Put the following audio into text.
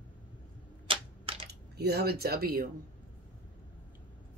You have a W.